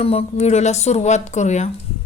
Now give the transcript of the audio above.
मग व्हिडिओला सुरुवात करूया.